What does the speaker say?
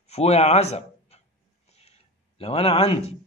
فوق يا عزب. لو أنا عندي.